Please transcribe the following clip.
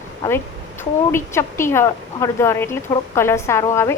હવે થોડી ચપટી હળદર, એટલે થોડોક કલર સારો આવે.